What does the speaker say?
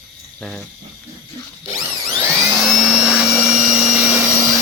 นะฮะ